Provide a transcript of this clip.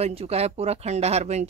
बन चुका है, पूरा खंडहर बन।